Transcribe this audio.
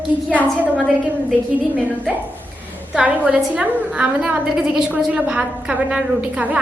কি কি আছে তোমাদেরকে দেখিয়ে দিই মেনুতে। তো আমি বলেছিলাম, আমাদেরকে জিজ্ঞেস করেছিল ভাত খাবে না রুটি খাবে।